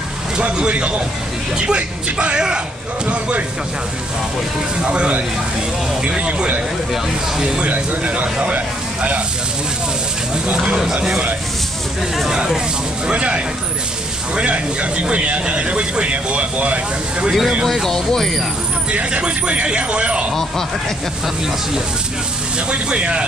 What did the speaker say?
你看几尾你讲，一尾100个啦，两尾，三尾来，你一尾来，2000，尾来，来，三尾来，来啦，三尾来，几尾？几尾？两一尾尔，两个买一尾尔，无啊无啊。你要买五尾啦？两个买一尾尔，两尾哦。看运气啊。两买一尾尔。